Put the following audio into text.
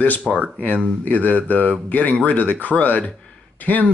This part, and the getting rid of the crud tends